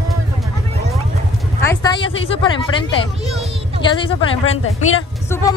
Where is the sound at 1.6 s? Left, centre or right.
Centre.